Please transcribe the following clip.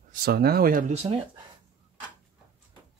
So now we have loosened it.